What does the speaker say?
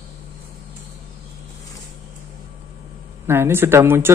Nah, ini sudah muncul.